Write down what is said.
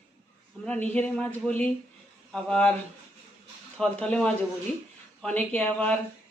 আমরা নিহেরে মাছ বলি, আবার থলথলে মাছও বলি, অনেকে আবার।